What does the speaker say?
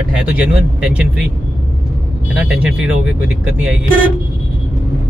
है तो genuine, tension free है ना, टेंशन फ्री रहोगे कोई दिक्कत नहीं आएगी।